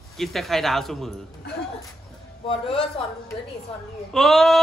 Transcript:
กินแต่ไข่ดาวซุมื้อ บ่เด้อ สอนลูกเด้อนี่ สอนลูก โอ้